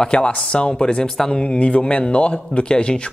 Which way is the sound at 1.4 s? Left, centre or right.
Left.